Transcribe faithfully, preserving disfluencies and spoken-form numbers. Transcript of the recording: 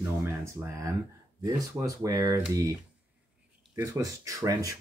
No man's land. This was where the, this was trench.